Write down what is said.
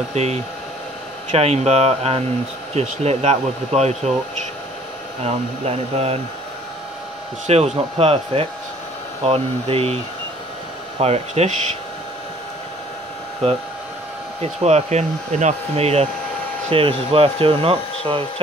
The chamber and just lit that with the blowtorch and I'm letting it burn. The seal's not perfect on the Pyrex dish, but it's working enough for me to see if this is worth doing or not. So.